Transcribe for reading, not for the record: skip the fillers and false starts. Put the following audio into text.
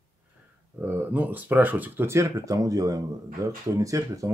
Ну, спрашивайте, кто терпит, тому делаем, да, кто не терпит, тому.